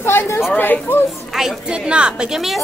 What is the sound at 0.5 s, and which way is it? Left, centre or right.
Speech, left.